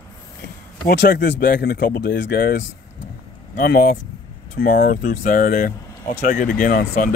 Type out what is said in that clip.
We'll check this back in a couple days, guys. I'm off tomorrow through Saturday. I'll check it again on Sunday.